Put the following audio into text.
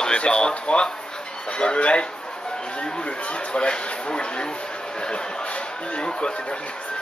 De mes parents. 33, je vois le live, il est où le titre là qu'il faut, il est où? Il est où quand t'es dans le